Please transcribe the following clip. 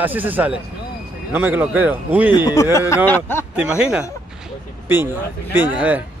Así se sale. No me lo creo. Uy, no, ¿te imaginas? Piña, piña, a ver.